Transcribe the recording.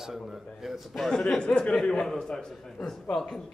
And yeah, it's a party. Yes, it is. It's going to be one of those types of things. Well, can,